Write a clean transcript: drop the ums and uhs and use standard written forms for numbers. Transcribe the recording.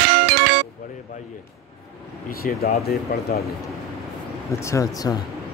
वो बड़े भाई है, पीछे दादे परदादे। अच्छा अच्छा।